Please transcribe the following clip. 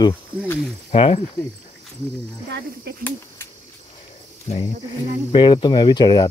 हैं? नहीं, पेड़ तो मैं भी चढ़ जाता।